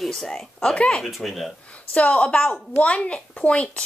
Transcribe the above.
You say? Okay. Yeah, in between that. So about 1.2.